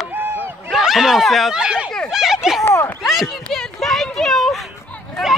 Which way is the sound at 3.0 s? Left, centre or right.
Centre.